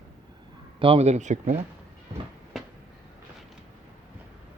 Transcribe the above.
Devam edelim sökmeye.